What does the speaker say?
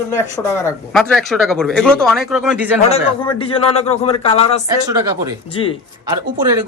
জন্য 100 টাকা রাখবো। মাত্র 100 টাকা পড়বে। এগুলো তো অনেক রকমের ডিজাইন হবে। অনেক রকমের ডিজাইন, অনেক রকমের কালার আছে। 100 টাকা পড়ে। জি। আর উপরের।